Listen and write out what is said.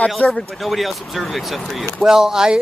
But nobody else observed it except for you. Well, I